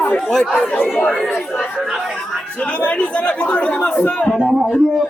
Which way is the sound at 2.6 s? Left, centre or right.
Left.